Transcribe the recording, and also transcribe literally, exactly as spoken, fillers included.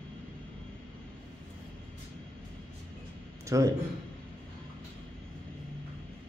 Chai.